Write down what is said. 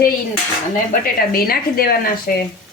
અને બટેટા બે નાખી દેવાના છે.